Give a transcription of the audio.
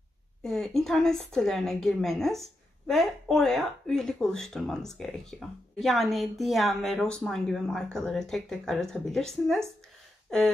İnternet sitelerine girmeniz ve oraya üyelik oluşturmanız gerekiyor. Yani DM ve Rossmann gibi markaları tek tek aratabilirsiniz.